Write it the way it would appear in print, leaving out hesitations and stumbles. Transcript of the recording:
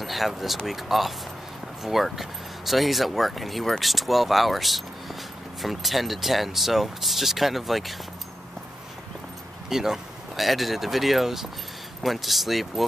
Have this week off of work. So he's at work and he works 12 hours from 10 to 10. So it's just kind of like, you know, I edited the videos, went to sleep, woke.